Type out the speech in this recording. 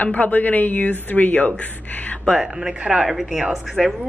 I'm probably gonna use 3 yolks, but I'm gonna cut out everything else because I